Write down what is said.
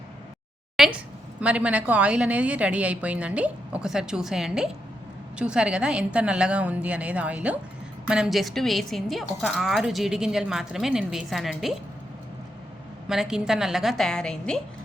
Friends, మరి మనకు oil అనేది రెడీ అయిపోయిందండి. ఒకసారి చూసేయండి. చూసారు కదా ఎంత నల్లగా ఉంది అనేది ఆయిల్. మనం జస్ట్ వేసింది ఒక 6 జీడి గింజలు మాత్రమే నేను వేసానండి. మనకి ఇంత నల్లగా తయారైంది.